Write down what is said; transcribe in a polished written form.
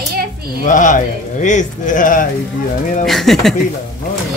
Vaya, ¿viste? Ay, Dios, mira la pila, ¿no?